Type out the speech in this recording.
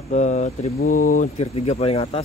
Ke tribun tier 3 paling atas.